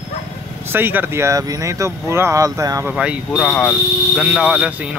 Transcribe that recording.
सही कर दिया है अभी, नहीं तो बुरा हाल था यहाँ पे भाई, बुरा हाल, गंदा वाला सीन।